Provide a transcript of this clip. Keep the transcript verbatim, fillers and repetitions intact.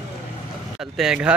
चलते हैं घर।